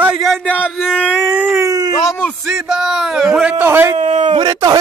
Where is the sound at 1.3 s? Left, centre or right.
Right.